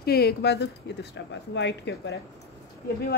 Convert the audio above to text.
ये एक बाजू, ये दूसरा बाजू वाइट के ऊपर है, ये भी।